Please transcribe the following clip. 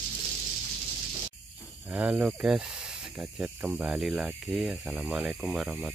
Halo guys, Kajet kembali lagi. Assalamualaikum.